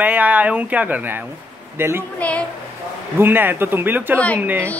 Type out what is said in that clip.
मैं यहाँ आया हूँ, क्या करने आया हूँ? दिल्ली घूमने आया, तो तुम भी लोग चलो घूमने।